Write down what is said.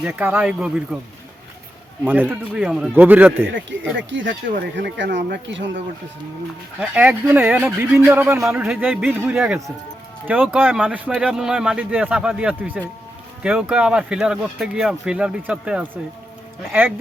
যে কারাই গভীর করবে। মানে এতটুকুই আমরা। গভীর রাতে। এটা কি থাকতে পারে এখানে? কেন আমরা কি সন্দেহ করতেছেন বলুন তো? একজনে এখানে বিভিন্ন রকমের মানুষ এই যে বিল ফুরিয়া গেছে। কেউ কয় মানুষ মাইরা মনে হয় মাটি দিয়ে চাপা দিয়া তুইছে, কেউ কয় আবার ফিলার করতে গিয়া ফিলার বিছাতে আছে। এক।